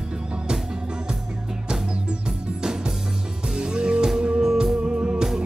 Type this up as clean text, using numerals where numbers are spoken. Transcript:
(no speech)